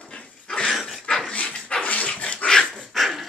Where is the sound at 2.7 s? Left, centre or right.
Centre.